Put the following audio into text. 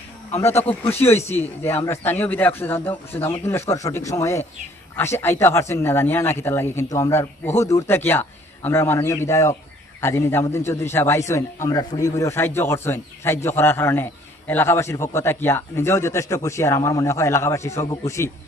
আমরা তো খুব খুশি হয়েছি যে আমরা স্থানীয় বিধায়ক সুজামুদ্দিন লস্কর সঠিক সময়ে আইতা পারছেন না, জানিয়া না কিতার লাগে, কিন্তু আমরা বহু দূর থাকিয়া আমরা মাননীয় বিধায়ক হাজী নিজামুদ্দিন চৌধুরী সাহেব আইসেন, আমরা ফুড়ি ঘুরেও সাহায্য করছেন। সাহায্য করার কারণে এলাকাবাসীর পক্ষ থাকিয়া নিজেও যথেষ্ট খুশি, আর আমার মনে হয় এলাকাবাসী সবও খুশি।